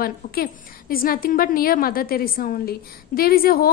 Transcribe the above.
Okay, is nothing but near Mother Teresa only. There is a home.